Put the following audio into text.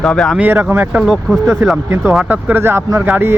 তবে আমি এরকম একটা লোক খুঁজতেছিলাম, কিন্তু হঠাৎ করে যে আপনার গাড়ি